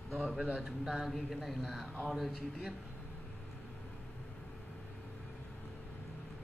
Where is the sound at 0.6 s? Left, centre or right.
Centre.